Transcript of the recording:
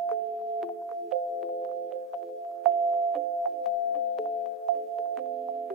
(no speech)